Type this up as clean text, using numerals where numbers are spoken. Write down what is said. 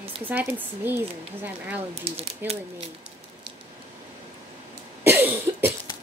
It's because I've been sneezing, because I have allergies are killing me.